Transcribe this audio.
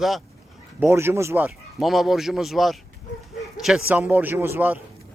Da borcumuz var. Mama borcumuz var. Çetsan borcumuz var.